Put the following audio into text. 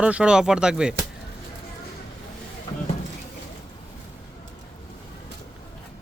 সড়ো অফার থাকবে।